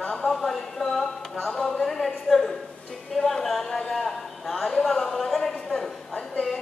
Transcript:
రాంబాబు వాళ్ళ ఇంట్లో రాంబాబుగానే నటిస్తాడు, చిట్టి వాళ్ళ నాన్నలాగా, నాని వాళ్ళ అమ్మలాగా నటిస్తారు, అంతే.